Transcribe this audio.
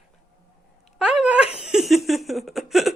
Bay bay.